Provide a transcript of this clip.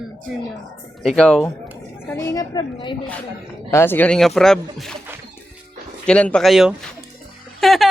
Sino? Ikaw? Kalingap Rab nga, hindi Rab. Ah, si Kalingap Rab. Kailan pa kayo?